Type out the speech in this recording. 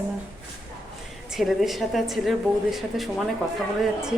ছেলেদের সাথে আর ছেলের বউদের সাথে সমানে কথা বলে যাচ্ছি।